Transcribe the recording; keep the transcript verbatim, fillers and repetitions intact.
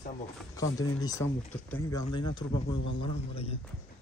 Konteynerli Istanbul turibdi. Bu yoqda yana turba qo'yilganlar ham bor ekan.